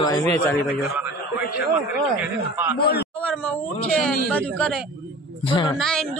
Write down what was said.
Match ચાલી રહ્યો. બોલ સવારમાં ઉઠે, બધું કરે, નાઈન.